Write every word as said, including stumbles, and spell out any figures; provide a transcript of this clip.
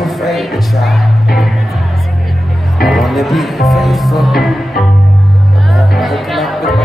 Afraid to try. I wanna be faithful. I wanna open up with my